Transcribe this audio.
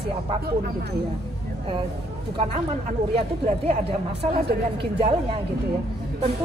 Siapapun gitu ya. Bukan aman, anuria itu berarti ada masalah dengan ginjalnya gitu ya. Tentu.